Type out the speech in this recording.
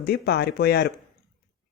పారిపోయారు.